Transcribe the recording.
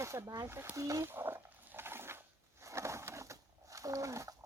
สบายสักที โอ้ย